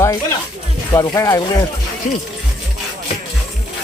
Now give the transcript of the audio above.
กอดไฟไอ้พวกนี้